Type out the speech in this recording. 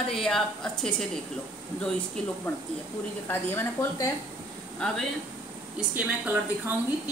ये आप अच्छे से देख लो जो इसकी लुक बनती है, पूरी दिखा दी है मैंने खोल के। अब इसके मैं कलर दिखाऊंगी।